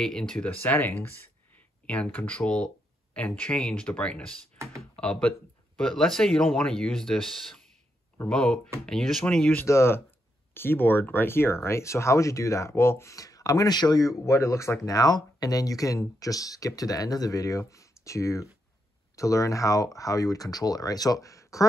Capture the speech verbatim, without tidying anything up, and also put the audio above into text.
Into the settings and control and change the brightness. Uh, but, but let's say you don't wanna use this remote and you just wanna use the keyboard right here, right? So how would you do that? Well, I'm gonna show you what it looks like now, and then you can just skip to the end of the video to, to learn how, how you would control it, right? So currently,